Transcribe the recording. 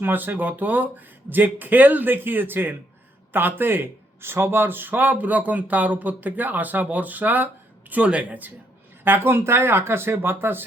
মাসে গত যে খেল দেখিয়েছেন, তাতে সবার সব রকম তার উপর থেকে আশা ভরসা চলে গেছে। এখন তাই আকাশে বাতাসে।